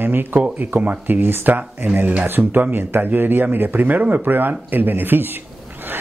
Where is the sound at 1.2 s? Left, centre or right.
Right.